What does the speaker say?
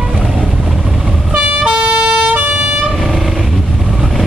(no speech)